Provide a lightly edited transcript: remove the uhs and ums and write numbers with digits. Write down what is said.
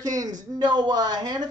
Kings, Noah Hanifin.